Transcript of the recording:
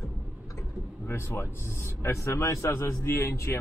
Wysłać SMS-a ze zdjęciem.